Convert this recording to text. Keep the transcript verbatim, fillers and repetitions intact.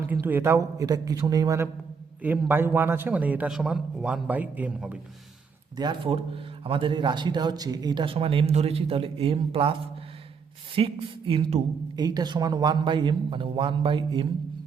কিন্তু এটাও এটা কিছু নেই মানে M by one আছে মানে এটা সমান one by M হবে। দেয়ারফোর আমাদের এই রাশিটা হচ্ছে এইটা সমান এম ধরেছি, তাহলে M plus six into এইটা সমান one by M মানে one by M.